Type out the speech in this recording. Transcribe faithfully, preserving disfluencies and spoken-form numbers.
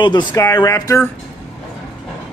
The Sky Raptor.